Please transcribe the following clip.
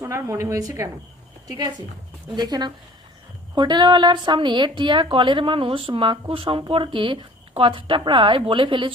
সোনার মনে হয়েছে কেন? ঠিক আছে, দেখে নাও। হোটেলওয়ালার সামনে টিয়া কলের মানুষ মাকু সম্পর্কে কথাটা প্রায় বলে ফেলেছিল।